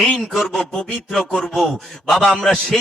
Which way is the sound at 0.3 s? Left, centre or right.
Centre.